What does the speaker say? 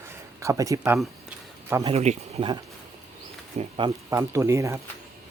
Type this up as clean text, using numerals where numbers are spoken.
เข้าไปที่ปั๊มไฮดรอลิกนะฮะ เนี่ยปั๊มตัวนี้นะครับ